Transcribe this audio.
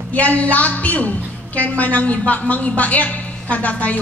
Yallatiw ken mangibaet kadatayo.